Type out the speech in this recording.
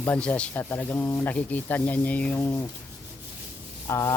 Bansa siya, talagang nakikita niya yung